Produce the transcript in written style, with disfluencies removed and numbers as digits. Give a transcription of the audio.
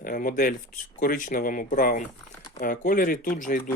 Модель в коричневому brown кольорі. Тут же йдуть.